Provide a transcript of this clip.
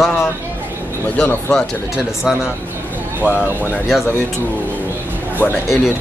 Tumejaa na furaha teletele sana kwa mwanariadha wetu Bwana Eliud.